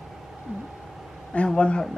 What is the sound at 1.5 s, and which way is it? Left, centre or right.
Speech, left.